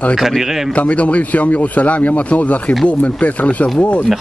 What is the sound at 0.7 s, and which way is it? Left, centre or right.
Speech, left.